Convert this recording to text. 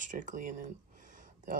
Strictly, and then the